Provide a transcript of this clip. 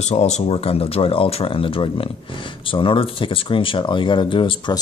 This will also work on the Droid Ultra and the Droid Mini. So in order to take a screenshot, all you got to do is press